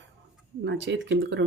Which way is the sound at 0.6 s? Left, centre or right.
Right.